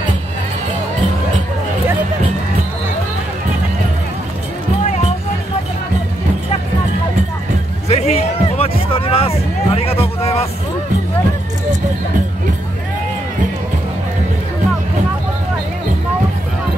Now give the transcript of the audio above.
ぜひお待ちしております。ありがとうございます。